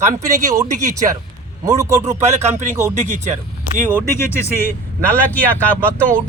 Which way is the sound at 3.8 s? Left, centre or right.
Centre.